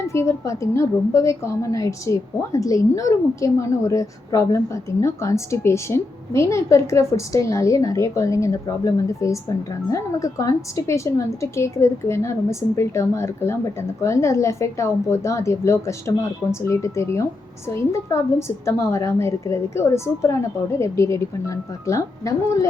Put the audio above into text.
Fever பார்த்திங்கன்னா ரொம்பவே common ஆயிடுச்சு இப்போது. அதில் இன்னொரு முக்கியமான ஒரு ப்ராப்ளம் பார்த்திங்கன்னா கான்ஸ்டிபேஷன். மெயினாக இப்போ இருக்கிற ஃபுட் ஸ்டைல்னாலேயே நிறைய குழந்தைங்க இந்த ப்ராப்ளம் வந்து ஃபேஸ் பண்ணுறாங்க. நமக்கு கான்ஸ்டிபேஷன் வந்துட்டு கேட்குறதுக்கு வேணால் ரொம்ப சிம்பிள் டேர்மாக இருக்கலாம். பட் அந்த குழந்தை அதில் எஃபெக்ட் ஆகும்போது தான் அது எவ்வளோ கஷ்டமாக இருக்கும்னு சொல்லிட்டு தெரியும். ஸோ இந்த ப்ராப்ளம் சுத்தமாக வராமல் இருக்கிறதுக்கு ஒரு சூப்பரான பவுடர் எப்படி ரெடி பண்ணலான்னு பார்க்கலாம். நம்ம ஊரில்.